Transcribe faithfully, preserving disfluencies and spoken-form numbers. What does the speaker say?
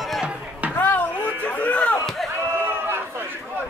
Bravo, Luci!